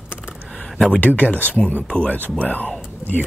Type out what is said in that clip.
Now we do get a swimming pool as well. You